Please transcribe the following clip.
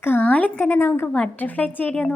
കാലിൽ തന്നെ നമുക്ക് ബട്ടർഫ്ലൈ ചെടി ഒന്ന്.